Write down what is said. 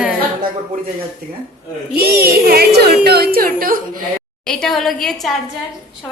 একবার পরিচয় যাচ্ছে না। হ্যাঁ, ছোট ছোট। এটা হলো গিয়ে চার্জার।